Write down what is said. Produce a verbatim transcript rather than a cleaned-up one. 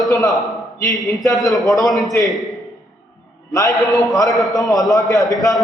జరుగుతున్న ఈ ఇన్ఛార్జీల గొడవ నుంచి నాయకులను, కార్యకర్తలను, అలాగే అధికారులు.